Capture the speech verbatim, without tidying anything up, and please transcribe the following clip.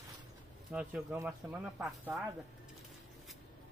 Nós jogamos a semana passada.